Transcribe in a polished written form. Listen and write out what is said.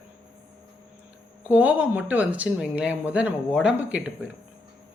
கோபம் மட்டும் வந்துச்சுன்னு வைங்களேன், நம்ம உடம்பு கெட்டு போயிடும்.